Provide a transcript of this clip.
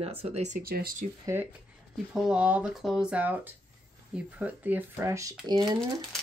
That's what they suggest you pick. You pull all the clothes out. You put the Affresh in.